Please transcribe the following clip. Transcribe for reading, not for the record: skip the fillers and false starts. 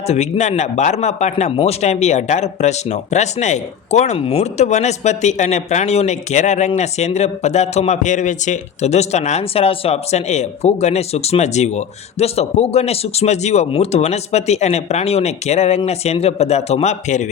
વિજ્ઞાનના 12મા પાઠના most IMP 18 પ્રશ્નો. પ્રશ્ન 1, કોણ મૂર્ત વનસ્પતિ અને પ્રાણીઓને ઘેરા રંગના સેન્દ્રિય પદાર્થોમાં ફેરવે છે? તો દોસ્તો, આન્સર આવશે ઓપ્શન એ, ફૂગ અને સૂક્ષ્મજીવો. દોસ્તો, ફૂગ અને સૂક્ષ્મજીવો મૂર્ત વનસ્પતિ અને પ્રાણીઓને ઘેરા રંગના સેન્દ્રિય પદાર્થોમાં ફેરવે.